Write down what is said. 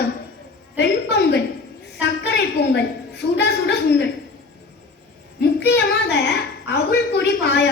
வெண்பொங்கல், சர்க்கரை பொங்கல், சுட சுட சுண்டல், முக்கியமாக அவுள் பொடி பாயாசம்.